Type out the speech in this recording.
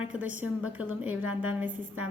Arkadaşım, bakalım evrenden ve sistemden.